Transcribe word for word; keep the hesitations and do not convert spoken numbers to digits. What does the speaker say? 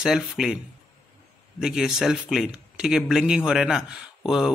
Self clean, देखिए self clean, ठीक है, ब्लिंकिंग हो रहा है ना, वो।